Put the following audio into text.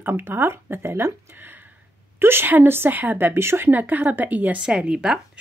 الأمطار مثلا. تشحن السحابة بشحنة كهربائية سالبة.